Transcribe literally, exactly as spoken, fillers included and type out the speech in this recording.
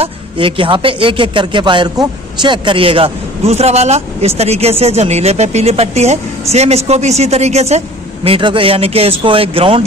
एक यहाँ पे एक एक करके वायर को चेक करिएगा। दूसरा वाला इस तरीके से जो नीले पे पीली पट्टी है, सेम इसको भी इसी तरीके से मीटर को यानी कि इसको एक ग्राउंड।